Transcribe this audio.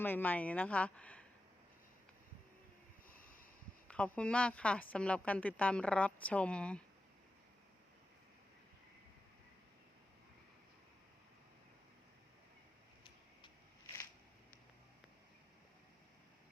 ใหม่ๆนะคะ ขอบคุณมากค่ะสำหรับการติดตามรับชม